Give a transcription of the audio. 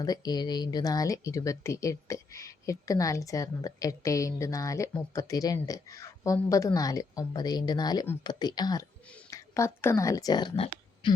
7 × 4 28. 8 4 ചേർന്നത് 8 × 4 32. 9 4 9 × 4 36. 10 4 ചേർന്നാൽ.